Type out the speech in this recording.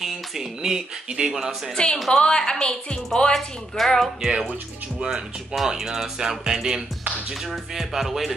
Team Neek. You dig what I'm saying? Team boy, I mean team boy, team girl. Yeah, what you want, you know what I'm saying? And then the ginger reveal, by the way, the